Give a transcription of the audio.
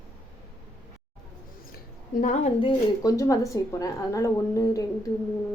நான் வந்து கொஞ்சமாக தான் செய்ய போகிறேன். அதனால் 1 2 3.